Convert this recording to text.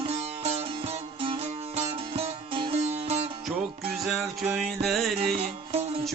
Çok güzel köyleri.